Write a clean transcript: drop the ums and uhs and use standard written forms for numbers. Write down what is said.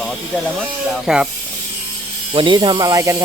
2 อาทิตย์ได้แล้วมั้งเรา ครับ วันนี้ทำอะไรกัน